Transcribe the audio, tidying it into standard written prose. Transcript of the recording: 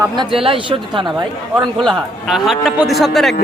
আপনার জেলা ঈশ্বরদী থানা ভাই, অরণখোলা হাট। আর হাটটা প্রতি সপ্তাহের একদিন।